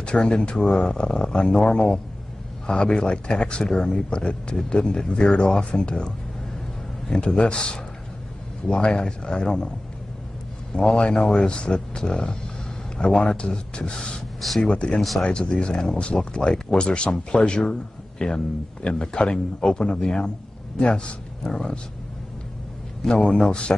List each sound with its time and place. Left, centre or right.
0.0 s speech: left
10.7 s speech: left
23.0 s speech: centre